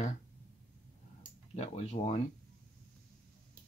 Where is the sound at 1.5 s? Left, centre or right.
Left.